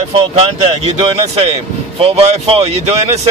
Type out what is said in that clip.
4 contact, you're doing the same. 4x4, you're doing the same.